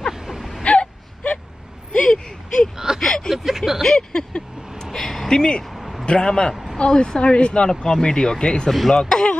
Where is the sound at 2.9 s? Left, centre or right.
Centre.